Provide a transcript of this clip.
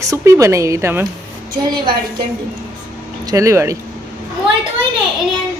સુપી બનાવી તમે? જેલીવાળી candy. જેલીવાળી. Malt હોય ને એની.